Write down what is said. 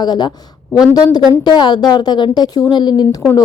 ಆಗಲ್ಲ. ಒಂದೊಂದು ಗಂಟೆ, ಅರ್ಧ ಅರ್ಧ ಗಂಟೆ ಕ್ಯೂನಲ್ಲಿ ನಿಂತ್ಕೊಂಡು.